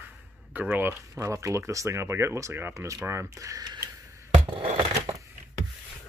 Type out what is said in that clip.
Gorilla. I'll have to look this thing up. I guess it looks like Optimus Prime.